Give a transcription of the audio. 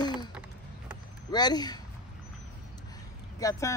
Ready? Got time.